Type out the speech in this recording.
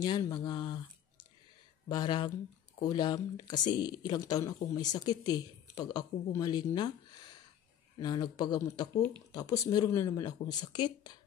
Yan, mga barang, kulam, kasi ilang taon akong may sakit eh. Pag ako gumaling na nagpagamot ako, tapos meron na naman akong sakit.